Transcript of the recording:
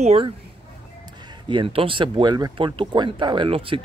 Y entonces vuelves por tu cuenta a ver los sitios.